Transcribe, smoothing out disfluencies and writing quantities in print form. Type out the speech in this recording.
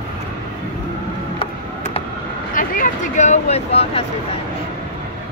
I think I have to go with Wildcat's Revenge.